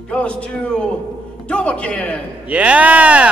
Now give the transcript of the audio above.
Goes to Dovahkiin. Yeah!